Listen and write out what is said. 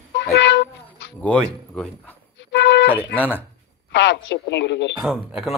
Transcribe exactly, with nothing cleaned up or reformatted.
Right. Govind Govind. సరే నాన్న. చెప్పండి గురుగారు. ఎక్కడ?